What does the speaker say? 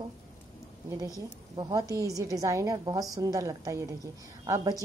ये देखिए बहुत ही इजी डिज़ाइन है और बहुत सुंदर लगता है। ये देखिए अब बची।